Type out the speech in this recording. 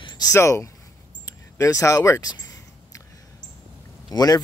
So, this is how it works. Whenever